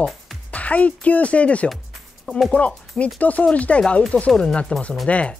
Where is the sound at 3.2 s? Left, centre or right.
Left.